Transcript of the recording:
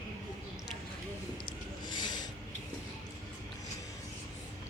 (no speech)